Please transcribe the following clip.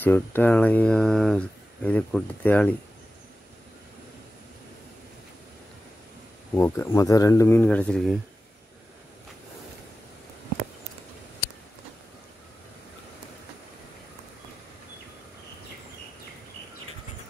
சொட்டாளையா கையில் கொட்டி தேளி. ஓகே, மொத்தம் 2 மீன் கிடச்சிருக்கு.